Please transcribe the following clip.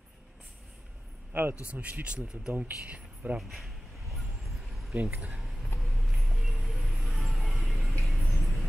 Ale tu są śliczne te domki, prawda. Piękne.